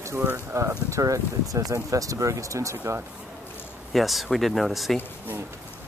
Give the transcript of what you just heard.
Tour of the turret that says Ein feste Burg ist unser Gott. Yes, we did notice, see? Neat.